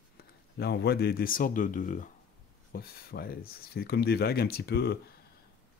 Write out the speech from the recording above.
Là, on voit des sortes de, ouais, ça fait comme des vagues un petit peu.